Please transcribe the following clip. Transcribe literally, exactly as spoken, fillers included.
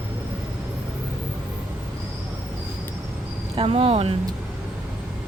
কেমন?